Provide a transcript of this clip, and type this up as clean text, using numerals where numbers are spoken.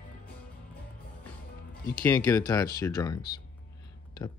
You can't get attached to your drawings. Tap.